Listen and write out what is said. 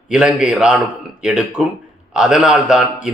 இலங்கை இராணுவம் எடுக்கும். அதனால்தான்.